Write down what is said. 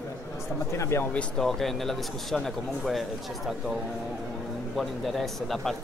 Stamattina abbiamo visto che nella discussione comunque c'è stato un buon interesse da parte